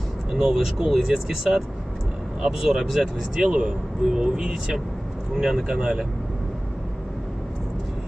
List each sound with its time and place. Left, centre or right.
0.3 s speech: centre